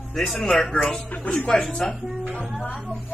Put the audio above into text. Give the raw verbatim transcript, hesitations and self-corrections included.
Listen, girls. What's your question, son?